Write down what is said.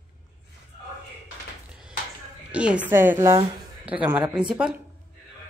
Y esta es la recámara principal.